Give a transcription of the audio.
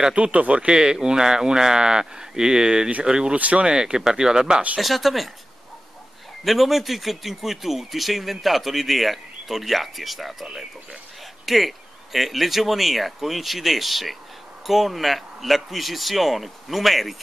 Era tutto fuorché una rivoluzione che partiva dal basso. Esattamente. Nel momento in cui tu ti sei inventato l'idea, Togliatti è stato all'epoca, che l'egemonia coincidesse con l'acquisizione numerica.